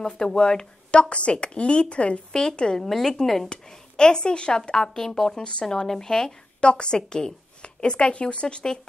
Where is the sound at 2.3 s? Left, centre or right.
Left.